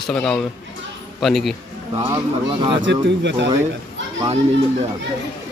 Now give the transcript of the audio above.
समय गाँव में पानी की? साहब लगभग 8 रोज हो गए, पानी नहीं मिल रहा।